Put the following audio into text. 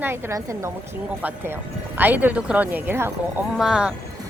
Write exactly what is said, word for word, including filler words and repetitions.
아이들한테는 너무 긴 것 같아요. 아이들도 그런 얘기를 하고 엄마.